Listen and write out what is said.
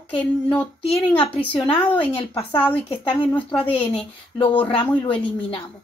Que nos tienen aprisionado en el pasado y que están en nuestro ADN, lo borramos y lo eliminamos.